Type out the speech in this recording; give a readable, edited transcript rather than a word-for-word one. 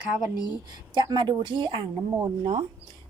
คะวันนี้จะมาดูที่อ่างน้ำมนต์เนาะ